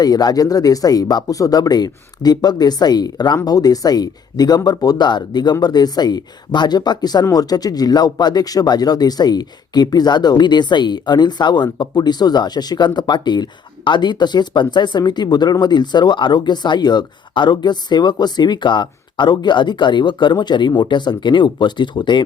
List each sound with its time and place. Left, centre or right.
0.0 s speech: left